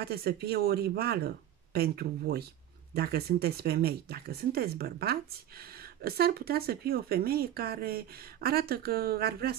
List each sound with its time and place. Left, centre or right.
0.0 s speech: right